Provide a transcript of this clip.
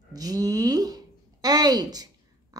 G, H.